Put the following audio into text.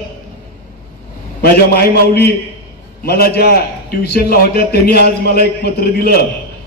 माझ्या माई माऊली मला ज्या ट्युशनला होत्या त्यांनी आज मला एक पत्र दिलं.